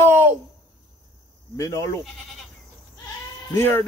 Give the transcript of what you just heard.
No! Mi nuh look. Mi hear.